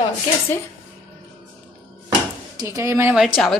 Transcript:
डाल के ऐसे, ठीक है। ये मैंने वाइट चावल।